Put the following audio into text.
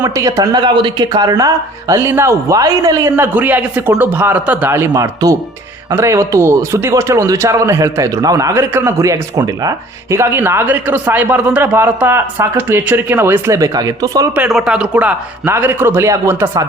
ಮಟ್ಟಿಗೆ ತಣ್ಣಗಾಗೋದಕ್ಕೆ ಕಾರಣ ಅಲ್ಲಿನ ವಾಯುನೆಲೆಯನ್ನ ಗುರಿಯಾಗಿಸಿಕೊಂಡು ಭಾರತ ದಾಳಿ ಮಾಡ್ತು. ಅಂದ್ರೆ ಇವತ್ತು ಸುದ್ದಿಗೋಷ್ಠಿಯಲ್ಲಿ ಒಂದು ವಿಚಾರವನ್ನು ಹೇಳ್ತಾ ಇದ್ರು, ನಾವು ನಾಗರಿಕರನ್ನ ಗುರಿಯಾಗಿಸಿಕೊಂಡಿಲ್ಲ, ಹೀಗಾಗಿ ನಾಗರಿಕರು ಸಾಯಬಾರ್ದು ಅಂದ್ರೆ ಭಾರತ ಸಾಕಷ್ಟು ಎಚ್ಚರಿಕೆಯನ್ನು ವಹಿಸಲೇಬೇಕಾಗಿತ್ತು. ಸ್ವಲ್ಪ ಎಡವಟ್ಟಾದ್ರೂ ಕೂಡ ನಾಗರಿಕರು ಬಲಿಯಾಗುವಂತ ಸಾಧ್ಯತೆ.